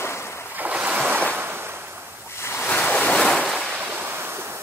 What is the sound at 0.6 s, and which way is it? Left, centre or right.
Waves, right.